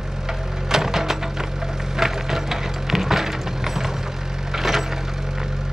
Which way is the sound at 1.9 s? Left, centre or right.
Centre.